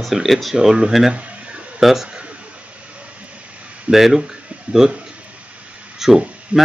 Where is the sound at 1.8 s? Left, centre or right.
Centre.